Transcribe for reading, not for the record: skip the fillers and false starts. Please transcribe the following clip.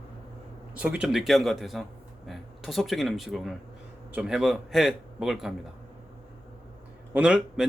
속이 좀 느끼한 것 같아서 토속적인 음식을 오늘 좀 해 먹을까 합니다. 오늘.